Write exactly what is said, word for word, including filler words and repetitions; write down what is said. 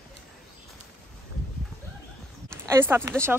I just stopped at the shelter.